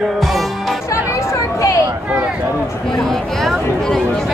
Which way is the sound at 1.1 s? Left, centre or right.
Left.